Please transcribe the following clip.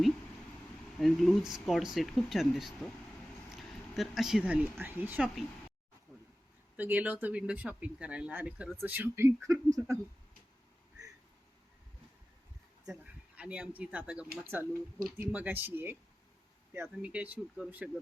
आणि loose cord set खूप छान दिसतो. तर अशी झाली आहे शॉपिंग. तर गेलो होतो विंडो शॉपिंग करायला आणि खरंच शॉपिंग करून आलो. चला, आणि आमची इथं आता गंमत चालू होती मगाशी एक, ते आता मी काही शूट करू शकत.